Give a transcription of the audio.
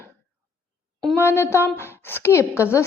У мене там скипка за.